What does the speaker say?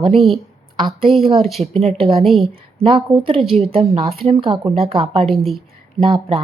అవని అత్తయ్య గారు చెప్పినట్టుగానే నా కూతురు జీవితం నాశనం కాకుండా కాపాడింది. నా.